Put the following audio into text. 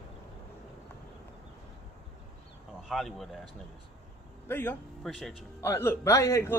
Oh, Hollywood ass niggas. There you go. Appreciate you. All right, look, bow your head and close.